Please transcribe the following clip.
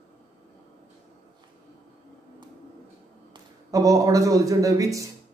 അപ്പോൾ അവിടെ ചോദിച്ചിട്ടുണ്ട്, വിച്ച്